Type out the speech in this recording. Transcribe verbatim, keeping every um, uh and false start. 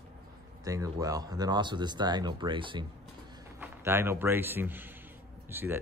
thing as well. And then also this diagonal bracing. Diagonal bracing, you see that?